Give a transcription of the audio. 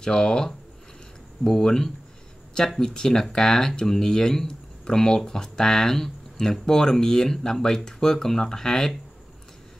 ចរណ៍។ 4 ចាត់វិធានការជំនាញ ប្រមូលភស្តុតាង និងព័ត៌មានដើម្បីធ្វើកំណត់ហេតុ។